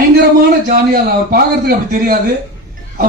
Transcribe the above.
பயங்கரமான ஜாலியால். அவர் பார்க்கறதுக்கு அப்படி தெரியாது. அவர்.